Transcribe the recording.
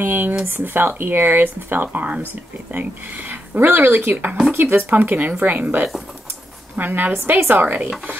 Wings, and the felt ears, and the felt arms and everything. Really, really cute. I want to keep this pumpkin in frame, but I'm running out of space already.